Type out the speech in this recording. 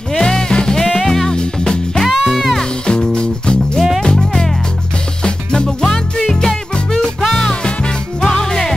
Yeah. Number 1 3 gave a rude call. Want it.